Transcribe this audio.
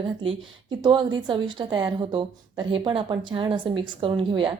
घातली की तो अगदी चविष्ट तयार होतो. तर हे पण आपण छान असं मिक्स करून घेऊया.